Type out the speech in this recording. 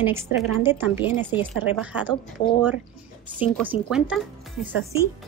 En extra grande también, este ya está rebajado por $5.50, es así.